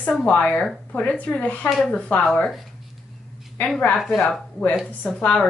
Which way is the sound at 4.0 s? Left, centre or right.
Centre.